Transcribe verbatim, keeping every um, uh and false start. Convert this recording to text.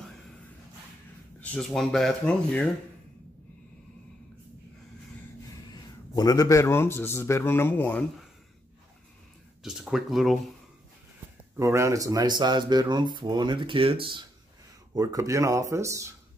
It's just one bathroom here. One of the bedrooms. This is bedroom number one. Just a quick little go around. It's a nice sized bedroom for one of the kids, or it could be an office.